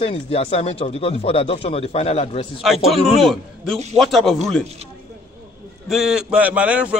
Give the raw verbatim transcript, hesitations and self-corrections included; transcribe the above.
Saying is the assignment of the court for the adoption of the final addresses. or for I don't know the ruling. The, what type of ruling? The my, my learned friend.